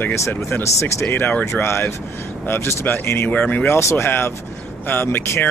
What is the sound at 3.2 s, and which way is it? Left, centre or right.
Speech, left.